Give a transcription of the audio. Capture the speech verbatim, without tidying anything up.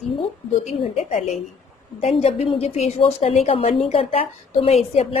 हूँ दो तीन घंटे पहले ही। Then जब भी मुझे फेस वॉश करने का मन नहीं करता तो मैं इससे अपना।